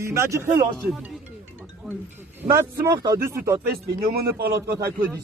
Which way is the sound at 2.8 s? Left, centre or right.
Right.